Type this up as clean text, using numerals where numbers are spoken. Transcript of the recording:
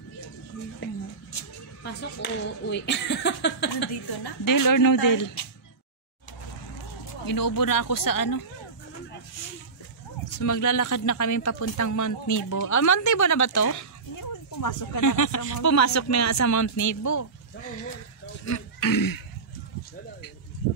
Pasok o uwi? Dito na. Deal or no deal? Inuubo na ako sa ano. So maglalakad na kami papuntang Mount Nebo. Ah, Mount Nebo na ba to? Pumasok ka na sa Mount Pumasok na nga sa Mount Nebo.